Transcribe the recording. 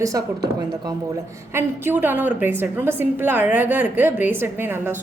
பெருசாக கொடுத்துருக்கோம் இந்த காம்போவில். அண்ட் க்யூட்டான ஒரு பிரேஸ்லெட், ரொம்ப சிம்பிளாக அழகாக இருக்குது. பிரேஸ்லெட்டுமே நல்லா.